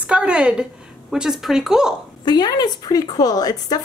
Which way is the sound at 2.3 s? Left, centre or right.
Left.